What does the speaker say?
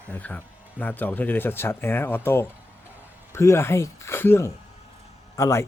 นะครับ หน้าจอเพื่อจะได้ชัดๆนะ auto เพื่อให้เครื่อง อะไหล่